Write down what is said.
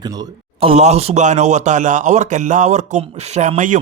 അള്ളാഹു സുബ്ഹാനഹു വ തആല അവർക്കെല്ലാവർക്കും ക്ഷമയും.